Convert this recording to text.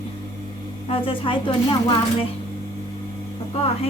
เราจะใช้ตัวนี้วางเลย แล้วก็ให้